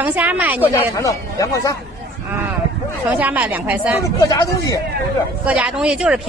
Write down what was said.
成箱卖，各家产的2块3。啊，成箱卖2块3。就是各家东西，各家东西就是。